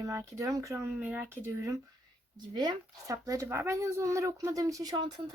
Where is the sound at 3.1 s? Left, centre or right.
Right.